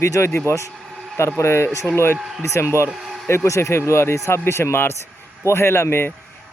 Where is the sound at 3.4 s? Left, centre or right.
Left.